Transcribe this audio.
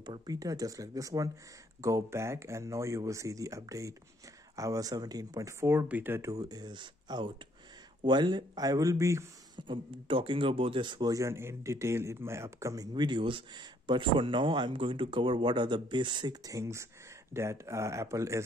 Beta, just like this one. Go back and now you will see the update. iOS 17.4 beta 2 is out. Well, I will be talking about this version in detail in my upcoming videos, but for now I'm going to cover what are the basic things that Apple is